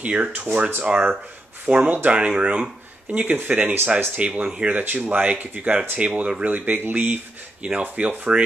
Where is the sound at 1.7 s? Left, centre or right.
Centre.